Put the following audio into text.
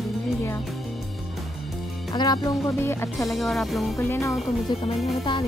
मिल गया। अगर आप लोगों को भी अच्छा लगे और आप लोगों को लेना हो तो मुझे कमेंट में बता।